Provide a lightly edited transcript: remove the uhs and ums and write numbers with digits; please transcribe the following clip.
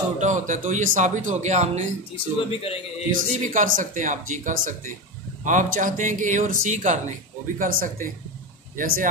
छोटा होता है, तो ये साबित हो गया हमने। तीसरी भी करेंगे, तीसरी भी कर सकते हैं आप जी, कर सकते हैं। आप चाहते हैं कि ए और सी कर लें, वो भी कर सकते हैं। जैसे।